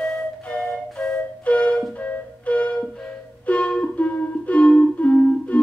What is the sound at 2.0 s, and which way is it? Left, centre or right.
Flute, centre.